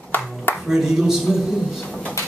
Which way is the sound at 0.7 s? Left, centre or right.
Centre.